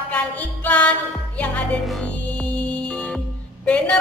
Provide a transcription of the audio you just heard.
Iklan yang ada di banner.